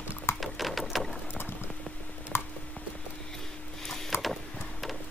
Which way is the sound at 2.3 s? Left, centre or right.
Centre.